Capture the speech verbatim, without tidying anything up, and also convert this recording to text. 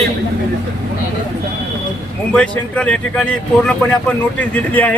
Mumbai central या ठिकाणी पूर्णपणे आपण नोटीस दिलेली आहे.